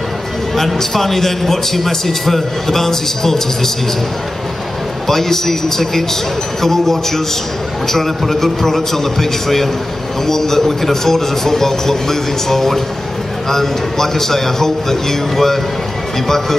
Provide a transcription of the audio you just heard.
And finally then, what's your message for the Barnsley supporters this season? Buy your season tickets, come and watch us. We're trying to put a good product on the pitch for you, and one that we can afford as a football club moving forward. And like I say, I hope that you back us.